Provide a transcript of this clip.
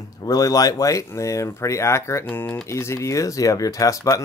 Really lightweight and pretty accurate and easy to use. You have your test button.